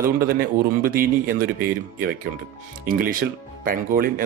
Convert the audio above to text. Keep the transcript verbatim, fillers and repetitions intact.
അതുകൊണ്ട് തന്നെ ഉറുമ്പ് തീനി എന്നൊരു പേരും ഇവയ്ക്കുണ്ട്. ഇംഗ്ലീഷിൽ പാങ്കോളിൻ.